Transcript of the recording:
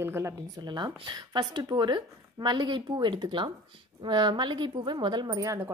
அப்படின்னு சொல்லலாம். ஃபஸ்ட்டு இப்போ ஒரு மல்லிகை பூ எடுத்துக்கலாம். மல்லிகை பூவை முதல் முறையாக அந்த